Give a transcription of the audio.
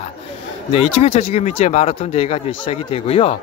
네, 이쪽에서 지금 이제 마라톤 대회가 이제 시작이 되고요.